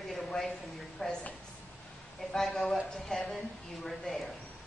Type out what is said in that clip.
Get away from your presence. If I go up to heaven, you are there.